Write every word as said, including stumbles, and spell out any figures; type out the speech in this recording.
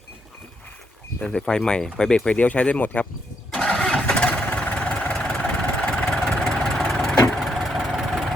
เดินสายไฟใหม่ ไฟเบรกไฟเลี้ยวใช้ได้หมดครับ